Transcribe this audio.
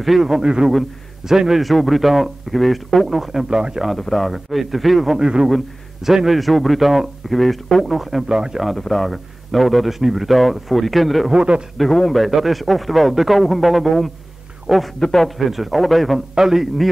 Veel van u vroegen, zijn wij zo brutaal geweest ook nog een plaatje aan te vragen? Wij te veel van u vroegen, zijn wij zo brutaal geweest ook nog een plaatje aan te vragen? Nou, dat is niet brutaal. Voor die kinderen hoort dat er gewoon bij. Dat is oftewel de kauwgomballenboom of de padvindsters. Allebei van Ellie.